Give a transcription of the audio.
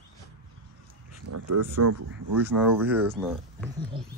It's not that simple. At least not over here, it's not.